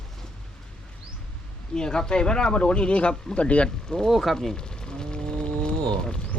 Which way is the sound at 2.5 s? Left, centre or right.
Left.